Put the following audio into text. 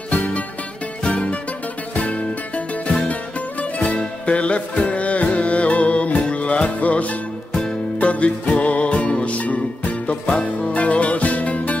Τελευταίο μου λάθος, το δικό σου το πάθος.